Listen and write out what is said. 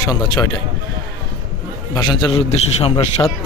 সন্ধ্যা 6টায়। ভাসানচরের উদ্দেশ্যে সম্রাট 7।